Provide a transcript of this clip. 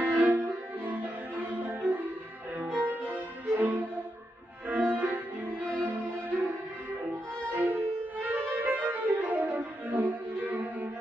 (no speech)